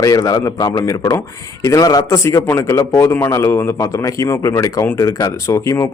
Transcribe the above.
குறையிறதால இந்த ப்ராப்ளம் ஏற்படும். இதெல்லாம் ரத்த சிகப்பணுக்களில் போதுமான அளவு வந்து பார்த்தோம்னா ஹீமோகுளோபினுடைய கவுண்ட் இருக்காது. ஸோ